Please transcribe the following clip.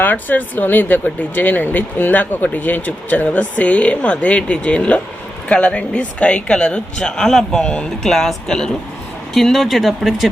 Art సెట్స్లోని ఇది ఒక design అండి. ఇందాక ఒక డిజైన్ చూపించాను కదా, సేమ్ అదే డిజైన్లో కలర్ అండి. స్కై కలరు చాలా బాగుంది, క్లాస్ కలరు. కింద వచ్చేటప్పటికి.